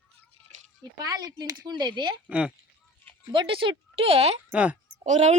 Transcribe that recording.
ఈ పాలు ఇట్లా ఇంచుకుండేది. బొడ్డు చుట్టూ ఒక రౌండ్.